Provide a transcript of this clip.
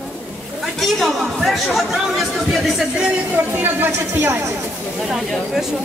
Акімова, 1 травня 159, квартира 25.